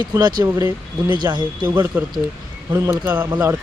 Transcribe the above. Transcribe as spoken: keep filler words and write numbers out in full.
खुनाचे वगैरे गुन्हे जे आहेत ते उघड करतो आहे, म्हणून मला का मला अडक.